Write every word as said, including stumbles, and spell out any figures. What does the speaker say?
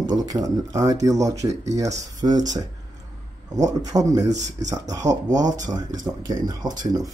We're looking at an Idealogic E S thirty, and what the problem is, is that the hot water is not getting hot enough.